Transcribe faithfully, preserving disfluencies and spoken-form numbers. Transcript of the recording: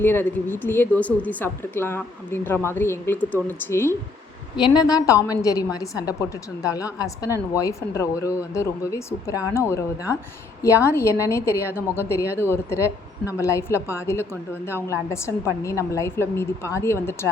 அதுக்கு வீட்லேயே தோசை ஊற்றி சாப்பிட்ருக்கலாம் அப்படின்ற மாதிரி எங்களுக்கு தோணுச்சு. என்ன தான் டாம் அண்ட் ஜெரி மாதிரி சண்டை போட்டுட்டு இருந்தாலும் ஹஸ்பண்ட் அண்ட் ஒய்ஃப்ன்ற உறவு வந்து ரொம்பவே சூப்பரான உறவு தான். யார் என்னன்னே தெரியாத, முகம் தெரியாத ஒருத்தரை நம்ம லைஃப்பில் பாதியில் கொண்டு வந்து அவங்கள அண்டர்ஸ்டாண்ட் பண்ணி நம்ம லைஃப்பில் மீதி பாதியை வந்து ட்ரா.